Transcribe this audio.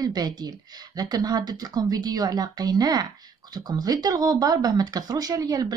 البديل. ذاك النهار درت لكم فيديو على قناع، قلت لكم ضد الغبار باه ما تكثروش عليا.